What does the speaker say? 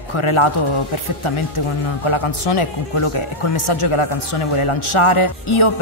Correlato perfettamente con la canzone e con quello che, col messaggio che la canzone vuole lanciare. Io